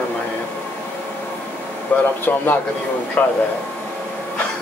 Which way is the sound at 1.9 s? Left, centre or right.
Left.